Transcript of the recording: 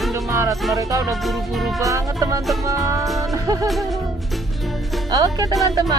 Indomaret. Mereka udah buru-buru banget teman-teman. Oke teman-teman.